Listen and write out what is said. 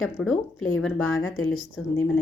అప్పుడు ఫ్లేవర్ బాగా తెలుస్తుంది మనకి.